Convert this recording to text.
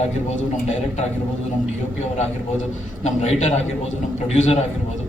ಆಗಿರ್ಬೋದು, ನಮ್ಮ ಡೈರೆಕ್ಟರ್ ಆಗಿರ್ಬೋದು, ನಮ್ಮ DOP ಅವರಾಗಿರ್ಬೋದು, ನಮ್ಮ ರೈಟರ್ ಆಗಿರ್ಬೋದು, ನಮ್ಮ ಪ್ರೊಡ್ಯೂಸರ್ ಆಗಿರ್ಬೋದು.